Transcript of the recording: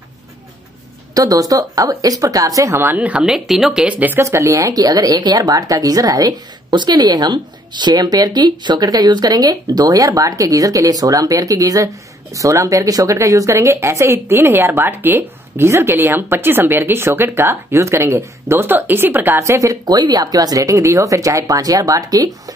तो दोस्तों अब इस प्रकार से हमने तीनों केस डिस्कस कर लिए हैं कि अगर 1000 वाट का गीजर है उसके लिए हम 6 एम्पेयर की सॉकेट का यूज करेंगे, 2000 वाट के गीजर के लिए 16 एम्पेयर की सॉकेट का यूज करेंगे, ऐसे ही 3000 वाट के गीजर के लिए हम 25 एम्पेयर की सॉकेट का यूज करेंगे। दोस्तों इसी प्रकार से फिर कोई भी आपके पास रेटिंग दी हो, फिर चाहे 5000 वाट की